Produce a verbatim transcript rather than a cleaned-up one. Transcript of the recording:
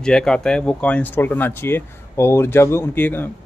Jack आता है वो कहाँ इंस्टॉल करना चाहिए और जब उनकी।